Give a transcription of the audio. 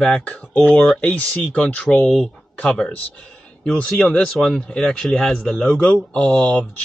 HVAC or AC control covers. You will see on this one, it actually has the logo of